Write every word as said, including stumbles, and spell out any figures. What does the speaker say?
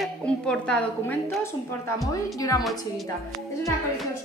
Un portadocumentos, un portamóvil y una mochilita. Es una colección.